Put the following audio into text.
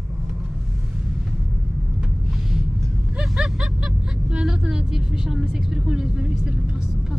De har ändrat den här till församlingsexpeditionen istället för.